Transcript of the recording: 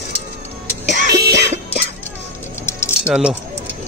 चलो।